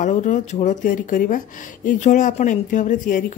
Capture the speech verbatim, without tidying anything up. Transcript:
ଆଳୁର ଝୋଳ ତିଆରି କରିବା। ଏଇ ଝୋଳ ଆପଣ ଏମିତି ଭାବରେ ତିଆରି।